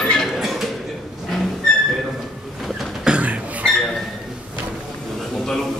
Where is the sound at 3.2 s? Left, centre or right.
Right.